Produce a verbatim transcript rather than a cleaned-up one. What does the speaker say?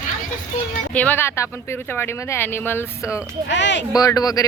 हे बघा, आता आपण पेरूच्या वाडीमध्ये ॲनिमल्स, बर्ड वगैरे.